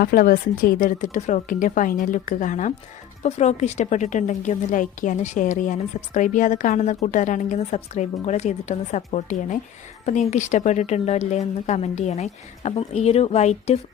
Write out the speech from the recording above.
ഫ്ലവേഴ്സും ചെയ്തെടുത്തിട്ട് ഫ്രോക്കിന്റെ final look കാണാം. അപ്പോൾ ഫ്രോക്ക് ഇഷ്ടപ്പെട്ടിട്ടുണ്ടെങ്കിൽ ഒന്ന് ലൈക്ക് ചെയ്യാനും ഷെയർ ചെയ്യാനും സബ്സ്ക്രൈബ് ചെയ്യാതെ കാണുന്ന കൂട്ടുകാരാണെങ്കിൽ ഒന്ന് സബ്സ്ക്രൈബും കൂടെ ചെയ്തിട്ടൊന്ന് സപ്പോർട്ട് ചെയ്യണേ. അപ്പോൾ നിങ്ങൾക്ക് ഇഷ്ടപ്പെട്ടിട്ടുണ്ടോ ഇല്ലേ ഒന്ന് കമൻറ്റ് ചെയ്യണേ. അപ്പം ഈ ഒരു വൈറ്റ്